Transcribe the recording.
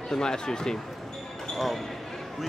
Than last year's team? We